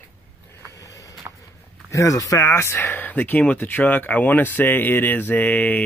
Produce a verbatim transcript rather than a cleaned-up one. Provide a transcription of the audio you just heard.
It has a F A S that came with the truck. I want to say it is a